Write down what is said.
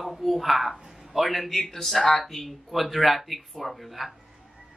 Makukuha or nandito sa ating quadratic formula.